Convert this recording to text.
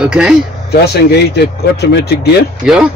Okay. Just engage the automatic gear. Yeah.